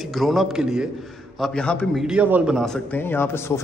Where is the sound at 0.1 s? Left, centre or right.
Centre.